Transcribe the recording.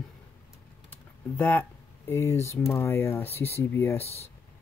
That is my CCBS.